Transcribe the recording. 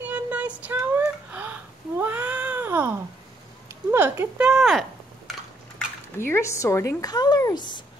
Nice tower. Wow. Look at that. You're sorting colors.